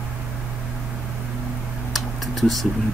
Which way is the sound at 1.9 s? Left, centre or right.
Centre.